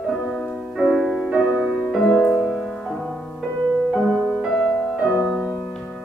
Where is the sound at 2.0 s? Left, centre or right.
Centre.